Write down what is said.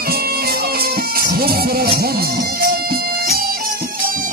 खूबसूरत धुन।